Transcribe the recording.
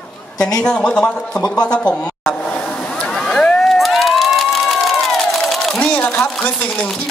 เจนนี่ถ้าสมมติว่าถ้าผม นี่แหละครับคือสิ่งหนึ่งที่